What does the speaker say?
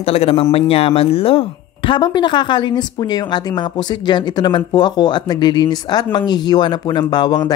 Talaga namang manyaman lo. Habang pinakakalinis po niya yung ating mga pusit dyan, ito naman po ako at naglilinis at manghihiwa na po ng bawang.